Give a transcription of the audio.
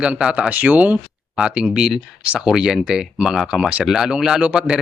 Tataas yung ating bill sa kuryente, mga kamaster. Lalong-lalo pat.